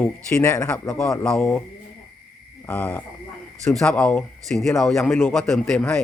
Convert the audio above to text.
กชี้แนะนะครับ แล้วก็เรา ซึมซับเอาสิ่งที่เรายังไม่รู้ก็เติมเต็มให้